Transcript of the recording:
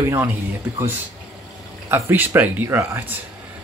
Going on here because I've resprayed it, right?